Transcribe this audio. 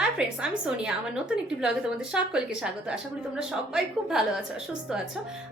Hi friends, আমি সোনিয়া। আমার নতুন একটি ব্লগে তোমাদের সকলকে স্বাগত। আশা করি তোমরা সবাই খুব ভালো আছো, সুস্থ আছো।